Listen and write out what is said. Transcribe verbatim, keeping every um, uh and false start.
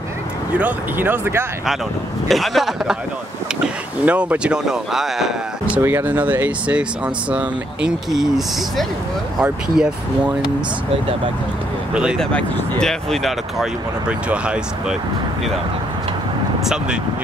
You know, he knows the guy. I don't know. I know him though. I know him. You know him, but you don't know him. All right, all right. So we got another eight six on some Inkies R P F ones. Relate that back to G T A. Really? Relate that back to G T A. Definitely not a car you want to bring to a heist, but you know, something.